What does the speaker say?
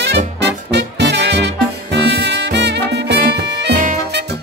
(no speech)